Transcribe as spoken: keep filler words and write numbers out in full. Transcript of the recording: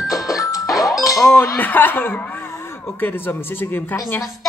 Oh no. Ok, được rồi, mình sẽ chơi game khác nhé.